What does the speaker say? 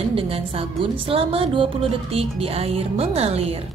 Dengan sabun selama 20 detik di air mengalir.